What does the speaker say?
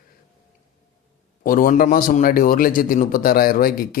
ஒரு 1.5 மாதம் முன்னாடி 1,36,000 ரூபாய்க்கு.